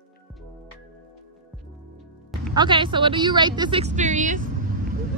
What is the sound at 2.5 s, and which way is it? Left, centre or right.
A woman's voice, centre.